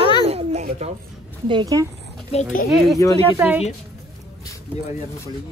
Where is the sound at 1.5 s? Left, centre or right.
Centre.